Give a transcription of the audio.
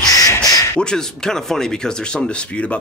Which is kind of funny because there's some dispute about